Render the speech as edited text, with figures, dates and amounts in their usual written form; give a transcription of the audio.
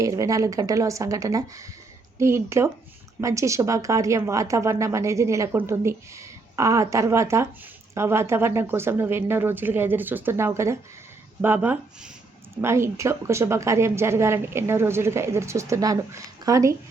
24 గంటలు ఆ సంఘటన నీ ఇంట్లో మంచి శుభకార్యం వాతావరణం అనేది నెలకొంటుంది. ఆ తర్వాత ఆ వాతావరణం కోసం నువ్వు ఎన్నో రోజులుగా ఎదురు చూస్తున్నావు కదా. బాబా, మా ఇంట్లో ఒక శుభకార్యం జరగాలని ఎన్నో రోజులుగా ఎదురు చూస్తున్నాను. కానీ.